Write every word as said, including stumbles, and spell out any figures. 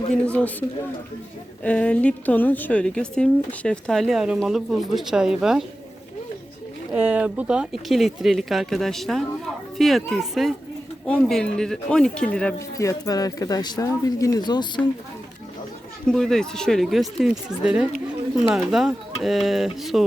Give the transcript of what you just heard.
Bilginiz olsun. E, Lipton'un şöyle göstereyim, şeftali aromalı buzlu çayı var. E, bu da iki litrelik arkadaşlar. Fiyatı ise on bir lira, on iki lira bir fiyat var arkadaşlar. Bilginiz olsun. Burada ise şöyle göstereyim sizlere. Bunlar da e, soğuk.